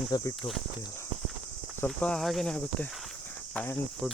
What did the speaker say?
ಬಿಟ್ಟು ಹೋಗ್ತೀವಲ್ಲ, ಸ್ವಲ್ಪ ಹಾಗೇ ಆಗುತ್ತೆ. And food.